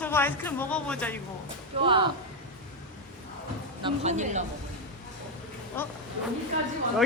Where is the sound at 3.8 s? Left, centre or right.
Right.